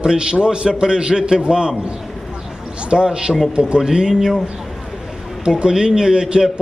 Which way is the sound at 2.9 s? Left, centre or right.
Right.